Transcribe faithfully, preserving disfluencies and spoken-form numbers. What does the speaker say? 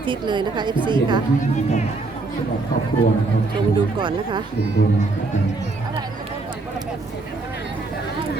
ทิตย์เลยนะคะ เอฟ ซี ค่ะ สำหรับครอบครัวนะครับ ชมดูก่อนนะคะ ลุงพลป้าแตน